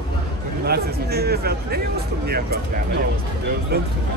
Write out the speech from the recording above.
Koordinacija sutrikus. Bet nejaustum nieko. Ne, jaustum. Jaustum.